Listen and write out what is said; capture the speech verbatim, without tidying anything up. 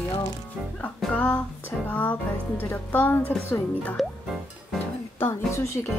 아까 제가 말씀드렸던 색소입니다. 자, 일단 이쑤시개.